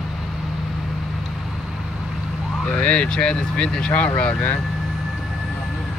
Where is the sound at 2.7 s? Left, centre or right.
Left.